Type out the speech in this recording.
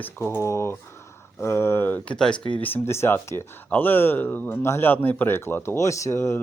Китайської вісімдесятки. Але наглядний приклад. Ось.